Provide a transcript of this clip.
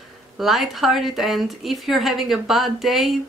Light-hearted, and if you're having a bad day,